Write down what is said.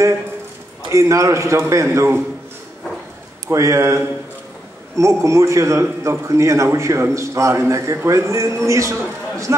I naročito bendu koji je muku mučio dok nije naučio stvari neke koje nisu znali.